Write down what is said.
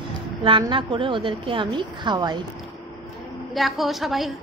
রান্না করে ওদেরকে আমি খাওয়াই। দেখো সবাই।